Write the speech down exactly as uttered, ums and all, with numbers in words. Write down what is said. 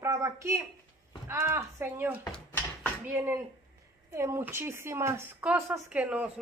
Aquí, ah, señor, vienen eh, muchísimas cosas que nos